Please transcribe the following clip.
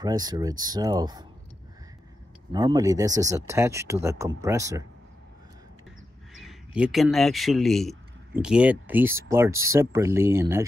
Compressor itself. Normally this is attached to the compressor. You can actually get these parts separately and